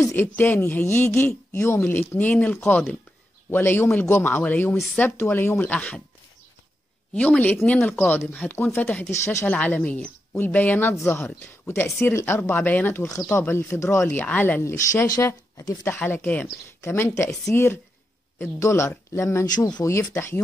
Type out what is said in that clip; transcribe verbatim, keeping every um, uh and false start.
الجزء الثاني هيجي يوم الاثنين القادم، ولا يوم الجمعة ولا يوم السبت ولا يوم الأحد. يوم الاثنين القادم هتكون فتحت الشاشة العالمية والبيانات ظهرت، وتأثير الأربع بيانات والخطاب الفيدرالي على الشاشة هتفتح على كام. كمان تأثير الدولار لما نشوفه يفتح يوم.